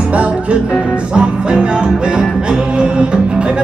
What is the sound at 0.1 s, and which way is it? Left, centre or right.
Music, right.